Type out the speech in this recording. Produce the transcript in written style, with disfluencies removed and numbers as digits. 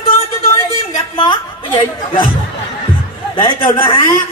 Cô cho tôi chim gặp mỏ. Cái gì? Để cho nó hát.